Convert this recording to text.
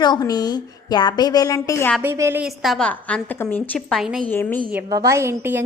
రోహిణి, 50,000 అంటే 50,000 ఇస్తావా? అంతకు మించి పైన ఏమీ ఇవ్వవా ఏంటి అని.